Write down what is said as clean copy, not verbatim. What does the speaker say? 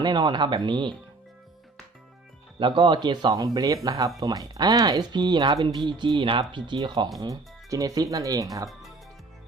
แน่นอนนะครับแบบนี้ แล้วก็เกรด2 Brave นะครับ ตัวใหม่SP นะครับ เป็น PG นะครับ PG ของ Genesis นั่นเองนะครับ